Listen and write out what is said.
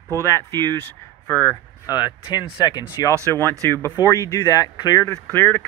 Pull that fuse for 10 seconds. You also want to, before you do that, clear the